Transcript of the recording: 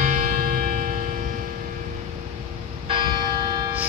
(no speech)